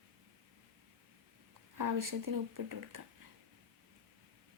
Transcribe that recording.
ആവശ്യത്തിന് ഉപ്പിട്ട് കൊടുക്കാം.